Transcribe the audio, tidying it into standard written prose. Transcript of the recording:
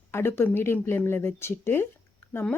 அடுப்பு மீடியம் ஃப்ளேமில் வச்சுட்டு நம்ம